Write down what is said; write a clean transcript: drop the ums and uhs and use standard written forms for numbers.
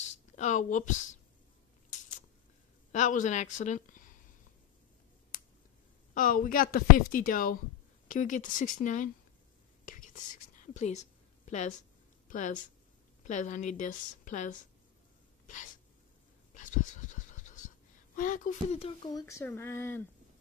Oh, whoops. That was an accident. Oh, we got the 50 dough. Can we get the 69? Can we get the 69? Please. Please. Please. Please, I need this. Please. Please. Please, please, please, please, please, please. Why not go for the Dark Elixir, man?